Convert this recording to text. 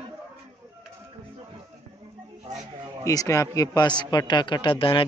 इसमें आपके पास पटा कटा दाना।